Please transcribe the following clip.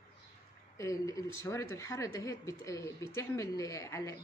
الشوارد الحارة دهيت بتعمل على.